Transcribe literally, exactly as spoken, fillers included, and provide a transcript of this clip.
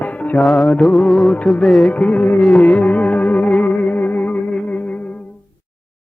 চাঁদ উঠবে কি?